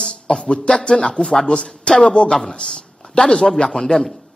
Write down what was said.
Of protecting Akufo-Addo's terrible governance. That is what we are condemning.